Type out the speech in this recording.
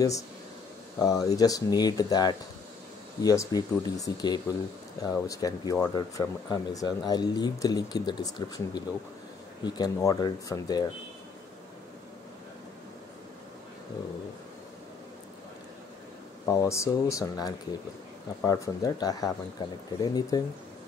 You just need that USB to DC cable, which can be ordered from Amazon. I'll leave the link in the description below. You can order it from there. So, power source and LAN cable. Apart from that, I haven't connected anything.